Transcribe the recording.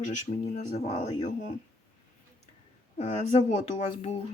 Вже ж мені називали його. Завод у вас був.